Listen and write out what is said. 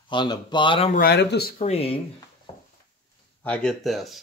On the bottom right of the screen, I get this.